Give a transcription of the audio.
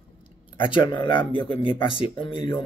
Aktyèlman la, m byen kwè m gen pase 1 milyon.